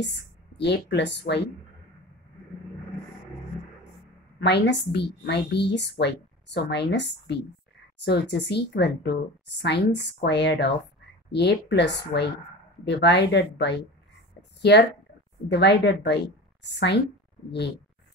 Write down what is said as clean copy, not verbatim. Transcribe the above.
A plus y minus b, my b is y, so minus b. So it is equal to sine squared of a plus y divided by, here divided by sin A.